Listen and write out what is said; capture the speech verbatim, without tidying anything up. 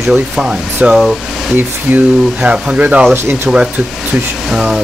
Usually fine. So if you have hundred dollars interest to, to uh,